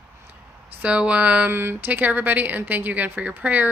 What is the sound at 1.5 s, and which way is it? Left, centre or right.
Speech, right.